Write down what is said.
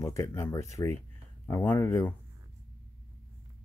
Look at number 3. I wanted to.